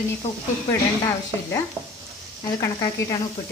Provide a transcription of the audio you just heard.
ഇനിയിപ്പോൾ ഉപ്പ് ഇടേണ്ട ആവശ്യമില്ല, അത് കണക്കാക്കിയിട്ടാണ് ഉപ്പിട്ട്.